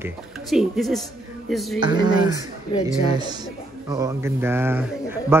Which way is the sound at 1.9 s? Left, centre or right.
Centre.